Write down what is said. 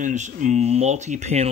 Multi-panel.